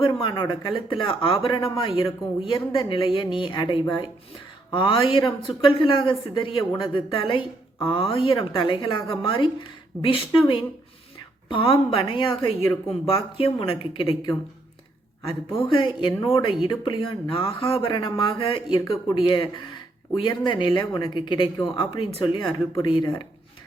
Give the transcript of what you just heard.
சிவபெருமானோட கழுத்தில் ஆபரணமாக இருக்கும் உயர்ந்த நிலையை நீ அடைவாய். 1000 சுக்கல்களாக சிதறிய உனது தலை 1000 தலைகளாக மாறி விஷ்ணுவின் பாம்பனையாக இருக்கும் பாக்கியம் உனக்கு கிடைக்கும். அதுபோக என்னோட இடுப்புலையும் நாகாபரணமாக இருக்கக்கூடிய உயர்ந்த நிலை உனக்கு கிடைக்கும் அப்படின்னு சொல்லி அருள் புரிகிறார்.